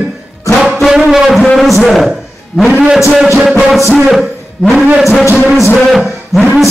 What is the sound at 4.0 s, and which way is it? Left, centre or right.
Speech, centre.